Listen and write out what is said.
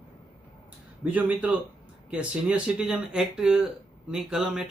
બીજો મિત્રો કે સિનિયર સિટીઝન એક્ટની કલમ હેઠળ.